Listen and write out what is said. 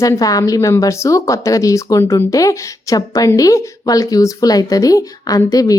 And family members కొత్తగా తీసుకుంటుంటే చెప్పండి, వాళ్ళకి యూస్ఫుల్ అవుతుంది. అంతే.